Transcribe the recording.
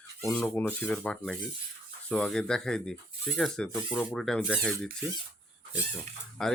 অন্য কোনো ছিপের পার্ট নাকি। তো আগে দেখাই দিই, ঠিক আছে? তো পুরোপুরিটা আমি দেখাই দিচ্ছি, এই তো। আর।